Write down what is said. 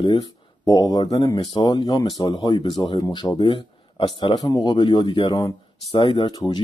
با آوردن مثال یا مثال‌هایی به ظاهر مشابه از طرف مقابل یا دیگران سعی در توجیه.